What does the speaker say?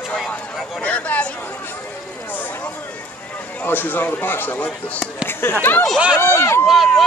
Oh, she's out of the box. I like this. Go!